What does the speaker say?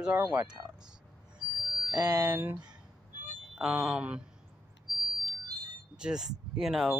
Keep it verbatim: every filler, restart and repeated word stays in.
Our White House. And um, just, you know,